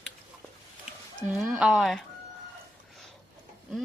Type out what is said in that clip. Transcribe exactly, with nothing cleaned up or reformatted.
อืมอร่อย